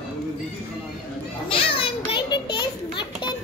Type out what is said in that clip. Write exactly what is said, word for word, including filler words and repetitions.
Now I'm going to taste mutton.